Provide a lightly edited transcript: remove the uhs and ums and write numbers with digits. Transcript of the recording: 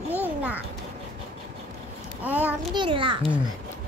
Lila.